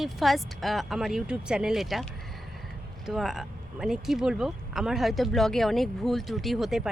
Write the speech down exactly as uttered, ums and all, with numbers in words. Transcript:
First আমার YouTube channel এটা। তো মানে কি বলবো, আমার হয়তো ব্লগে অনেক ভুল ত্রুটি হতে পারে।